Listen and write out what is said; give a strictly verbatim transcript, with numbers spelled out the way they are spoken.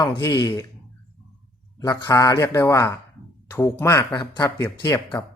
องที่ ราคาเรียกได้ว่าถูกมากนะครับ ถ้าเปรียบเทียบกับ